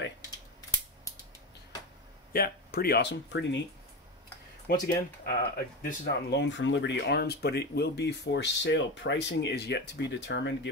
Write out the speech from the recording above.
Yeah, pretty awesome, pretty neat. Once again, this is on loan from Liberty Arms, but it will be for sale. Pricing is yet to be determined.